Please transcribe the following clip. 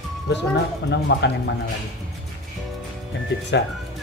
Terus Una mau makan yang mana lagi? Yang pizza.